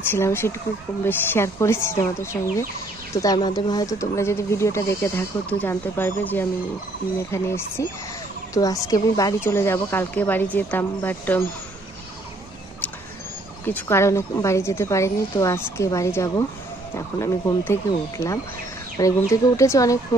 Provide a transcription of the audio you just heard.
ছিলাম সেটুকু কম বেশি শেয়ার করেছি তোমাদের সঙ্গে। তো তার মাধ্যমে হয়তো তোমরা যদি ভিডিওটা দেখে থাকো তো জানতে পারবে যে আমি এখানে এসেছি। তো আজকে আমি বাড়ি চলে যাব, কালকে বাড়ি যেতাম বাট কিছু কারণে বাড়ি যেতে পারিনি, তো আজকে বাড়ি যাব। এখন আমি ঘুম থেকে উঠলাম, মানে ঘুম থেকে উঠেছি অনেক।